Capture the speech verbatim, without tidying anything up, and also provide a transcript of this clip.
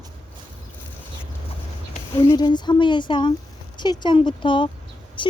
오늘은 사무엘상 칠 장부터